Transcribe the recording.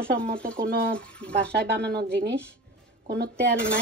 সম্মত কোনো বাসায় বানানো জিনিস, কোনো তেল নাই।